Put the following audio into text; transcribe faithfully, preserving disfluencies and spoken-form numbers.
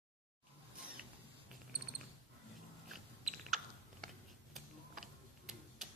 (no speech)